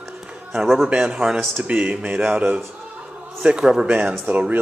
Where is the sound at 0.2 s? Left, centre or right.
Centre.